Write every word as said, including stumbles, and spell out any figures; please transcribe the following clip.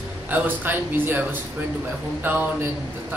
I was kind of busy. I was went to my hometown and the